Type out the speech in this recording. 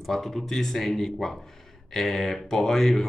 Fatto tutti i segni qua e poi.